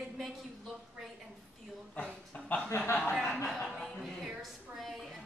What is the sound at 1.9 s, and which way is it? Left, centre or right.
Speech, left.